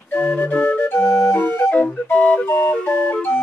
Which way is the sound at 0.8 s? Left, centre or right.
Left.